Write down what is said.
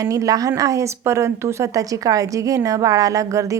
आणि लहान आहेस, परंतु स्वतःची काळजी घेणं, बाळाला गर्दी.